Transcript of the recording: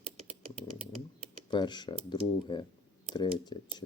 Перше, друге, третє,